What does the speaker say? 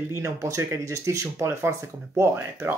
Un po' cerca di gestirsi un po' le forze come può, però.